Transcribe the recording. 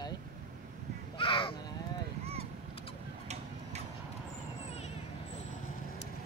Đấy.